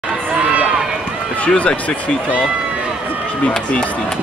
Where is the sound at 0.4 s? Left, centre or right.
Right.